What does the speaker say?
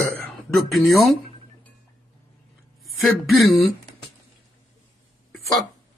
D'opinion, fe birin fa.